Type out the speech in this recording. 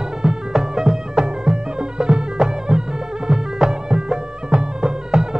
(no speech)